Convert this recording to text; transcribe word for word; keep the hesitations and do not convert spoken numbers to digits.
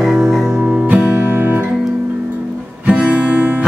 (no speech)